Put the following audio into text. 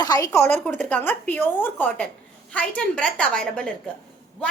High collar கொடுத்துருக்காங்க. Pure cotton, height and breadth available இருக்கு.